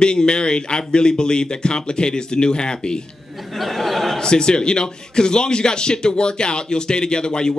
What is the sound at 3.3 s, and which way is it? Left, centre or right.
Speech, centre.